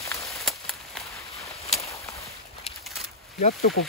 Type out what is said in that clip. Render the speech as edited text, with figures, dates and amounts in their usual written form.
やっとこ